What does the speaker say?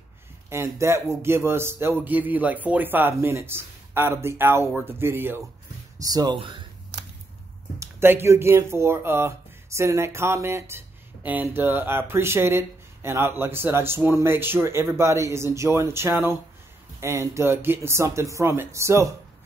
And that will give you like 45 minutes out of the hour worth of video. So thank you again for sending that comment, and I appreciate it. And like I said, I just want to make sure everybody is enjoying the channel and getting something from it. So